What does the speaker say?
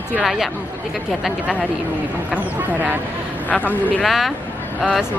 Layak mengikuti kegiatan kita hari ini, pengukuran kebugaran. Alhamdulillah.